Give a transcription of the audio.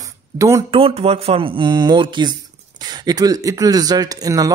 Don't work for more keys. It will result in a lot.